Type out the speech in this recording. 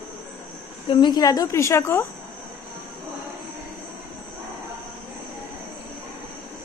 तुम भी खिला दो प्रिशा को।